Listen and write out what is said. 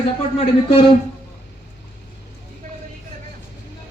Support ಮಾಡಿ ಮಿಕ್ಕವರು.